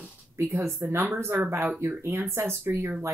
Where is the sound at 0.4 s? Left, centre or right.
Right.